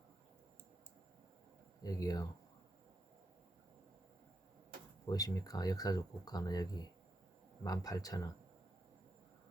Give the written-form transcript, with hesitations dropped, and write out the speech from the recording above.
여기요. 보이십니까? 역사적 고가는 여기 18,000원.